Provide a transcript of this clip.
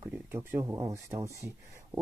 流、局長法が押し倒し。